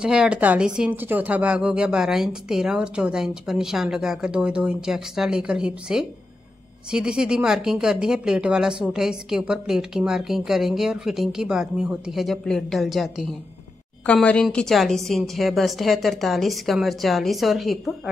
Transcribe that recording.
है 48 इंच, चौथा भाग हो गया 12 इंच, 13 और 14 इंच पर निशान लगाकर 2-2 इंच एक्स्ट्रा लेकर हिप से सीधी सीधी मार्किंग कर दी है। प्लेट वाला सूट है, इसके ऊपर प्लेट की मार्किंग करेंगे और फिटिंग की बाद में होती है जब प्लेट डल जाती है। कमर इनकी 40 इंच है, बस्ट है 43, कमर 40 और हिप।